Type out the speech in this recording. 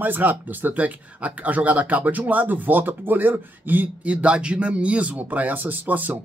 Mais rápidas. Tanto é que a jogada acaba de um lado, volta para o goleiro e dá dinamismo para essa situação.